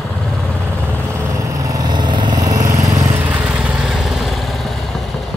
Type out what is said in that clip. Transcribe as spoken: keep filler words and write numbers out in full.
(no speech)